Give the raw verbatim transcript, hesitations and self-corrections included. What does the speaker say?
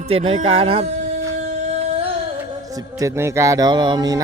เจ็ดนาฬิกานะครับ สิบเจ็ดนาฬิกาเดี๋ยวเรามี